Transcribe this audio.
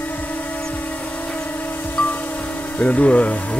We're gonna do a